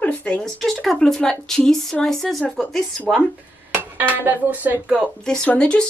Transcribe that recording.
Couple of things, just a couple of like cheese slicers. I've got this one and I've also got this one. They're just